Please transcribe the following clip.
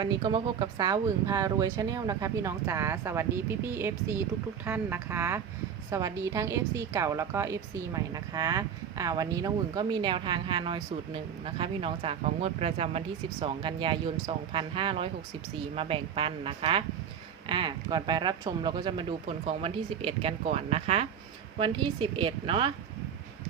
วันนี้ก็มาพบกับสาวหวึงพารวย Channel นะคะ พี่น้องจ๋าสวัสดีพี่พี่ FC ทุกๆท่านนะคะ สวัสดีทั้ง FC เก่าแล้วก็ FC ใหม่นะคะวันนี้น้องหวึงก็มีแนวทางฮานอยสูตรหนึ่งนะคะ พี่น้องจ๋าของงวดประจำวันที่ 12 กันยายน 2564 มาแบ่งปันนะคะ ก่อนไปรับชมเราก็จะมาดูผลของวันที่ 11 กันก่อนนะคะ วันที่ 11 เนาะ